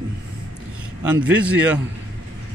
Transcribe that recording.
And Vizia.